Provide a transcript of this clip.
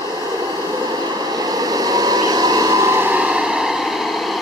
(no speech)